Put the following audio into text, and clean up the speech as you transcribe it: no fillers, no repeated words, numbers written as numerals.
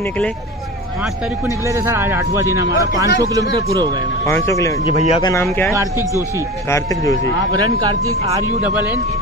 निकले? 5 तारीख को निकले थे सर, आज 8वां दिन हमारा, 500 किलोमीटर पूरे हो गए। 500 किलोमीटर। जी भैया का नाम क्या है? कार्तिक जोशी। कार्तिक जोशी। आप run Kartik, RUNN।